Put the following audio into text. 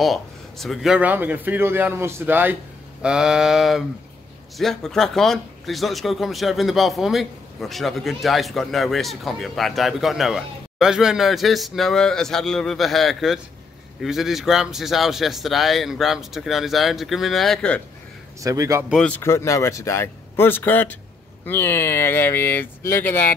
So we can go around, we're going to feed all the animals today. So yeah, we'll crack on. Please like, subscribe, comment, share, ring the bell for me. We should have a good day. So we've got Noah here, so it can't be a bad day. We've got Noah. As you won't notice, Noah has had a little bit of a haircut. He was at his Gramps' house yesterday, and Gramps took it on his own to give him a haircut. So we got Buzz Cut Noah today. Buzz Cut! Yeah, there he is. Look at that.